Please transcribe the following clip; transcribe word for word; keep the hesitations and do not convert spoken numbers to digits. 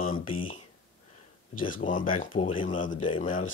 B. Just going back and forth with him the other day, man. I just